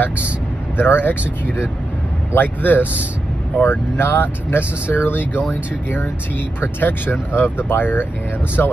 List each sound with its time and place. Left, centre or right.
0.7 s speech: left
2.3 s speech: left
3.6 s speech: left
6.6 s speech: left